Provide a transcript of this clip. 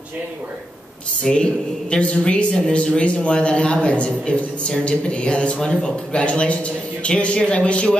January. See? There's a reason. There's a reason why that happens. If it's serendipity. Yeah, that's wonderful. Congratulations. Cheers, cheers. I wish you well.